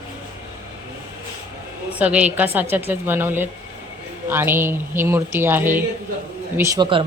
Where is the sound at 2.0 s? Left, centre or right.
Centre.